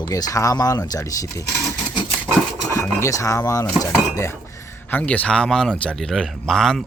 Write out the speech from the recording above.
요게 4만원짜리 CD 한 개 4만원짜리인데 한 개 4만원짜리를.